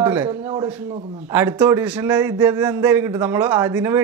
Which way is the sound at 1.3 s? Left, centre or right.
Centre.